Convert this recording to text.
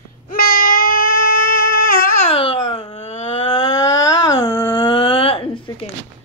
And freaking.